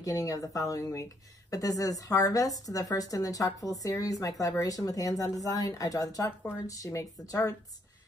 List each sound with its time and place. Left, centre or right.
0.0 s speech: left